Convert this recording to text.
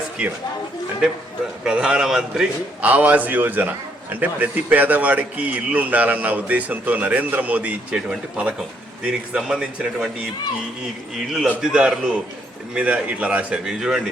Scheme అంటే ప్రధానమంత్రి ఆవాస్ యోజన అంటే ప్రతి పేదవాడికి ఇల్లు ఉండాలన్న ఉద్దేశంతో నరేంద్ర మోదీ ఇచ్చేటువంటి పథకం. దీనికి సంబంధించినటువంటి ఈ ఇల్లు లబ్ధిదారులు మీద ఇట్లా రాశారు. ఇది చూడండి.